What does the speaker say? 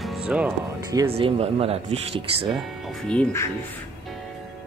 So, und hier sehen wir immer das Wichtigste auf jedem Schiff.